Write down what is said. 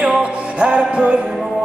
Had to put.